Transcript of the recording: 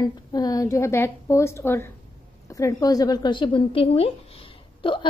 जो है back post और front post double crochet बुनते हुए। तो अब।